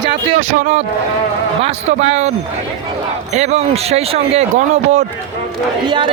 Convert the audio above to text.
জাতীয় সনদ বাস্তবায়ন এবং সেই সঙ্গে গণভোট, পিআর।